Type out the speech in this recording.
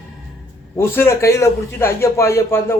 உசுரை கையில் பிடிச்சிட்டு ஐயப்பா ஐயப்பா தான்.